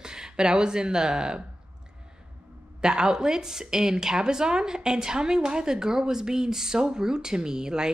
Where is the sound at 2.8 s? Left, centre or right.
Centre.